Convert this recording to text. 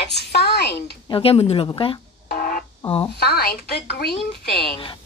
Let's find. 여기 한번 눌러볼까요? Find the green thing.